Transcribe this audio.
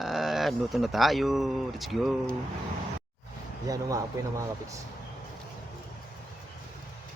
Luto na tayo. Let's go. Yan, umaapoy na mga kapiks.